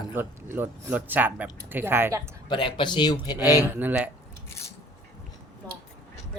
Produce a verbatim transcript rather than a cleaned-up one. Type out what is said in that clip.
รสรสรสชาติแบบคล้าย ปลาแดกปลาซิวเฮ็ดเอง ๆเออนั่นแหละ บ่